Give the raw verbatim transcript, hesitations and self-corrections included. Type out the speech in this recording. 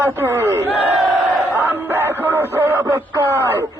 আমরা এখনো সেই অপেক্ষায়।